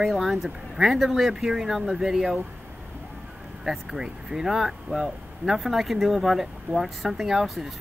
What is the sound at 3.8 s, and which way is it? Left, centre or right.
Speech, centre.